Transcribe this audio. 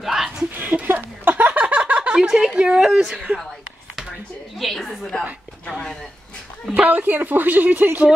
You take euros? I like scrunch it. Yes. This is without drying it. Probably can't afford you to take euros.